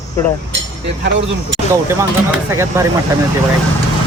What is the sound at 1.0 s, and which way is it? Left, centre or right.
Speech, right.